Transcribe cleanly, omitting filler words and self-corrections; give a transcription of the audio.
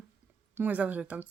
Ми завжди там.